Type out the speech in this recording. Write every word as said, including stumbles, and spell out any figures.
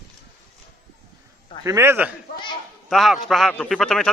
Firmeza? Tá rápido, tá rápido. O Pipa também tá.